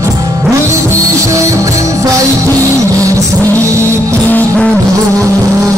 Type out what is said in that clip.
ভুলিনি সেই প্রেম ফাইটিং এর স্মৃতিগুলো।